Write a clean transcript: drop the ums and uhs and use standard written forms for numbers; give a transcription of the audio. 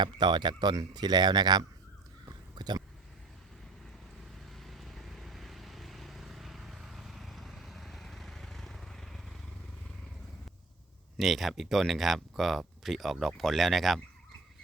ครับต่อจากต้นที่แล้วนะครับ ก็จะ นี่ครับอีกต้นหนึ่งครับ ก็ผลิออกดอกผลแล้วนะครับ